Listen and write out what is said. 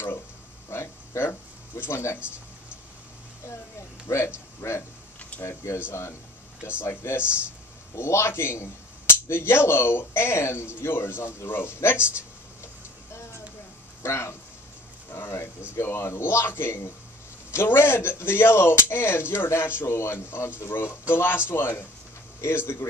Rope, right? Fair? Which one next? Red. Red. Red. Red goes on just like this, locking the yellow and yours onto the rope. Next. Brown. Brown. All right, let's go on. Locking the red, the yellow, and your natural one onto the rope. The last one is the green.